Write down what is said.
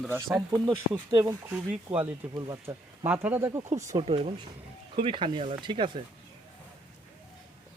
সম্পূর্ণ সুস্থ এবং খুবই কোয়ালিটিফুল বাচ্চা। মাথাটা দেখো খুব ছোট এবং খুবই খানিয়ালা, ঠিক আছে।